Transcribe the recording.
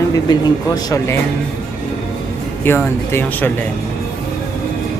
Ang bibilhin ko, Sholen. Yun, ito yung Sholen.